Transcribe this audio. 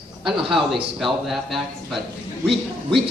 I don't know how they spelled that back, but we